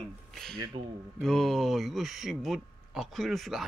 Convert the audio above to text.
얘도 야, 이거 씨 뭐 아쿠일루스가.